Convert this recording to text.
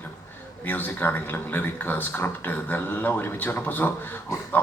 Music ആണെങ്കിലും ലിറിക്ക്, script, ഇതെല്ലാം ഒരുമിച്ച് വന്നപ്പോൾ സോ.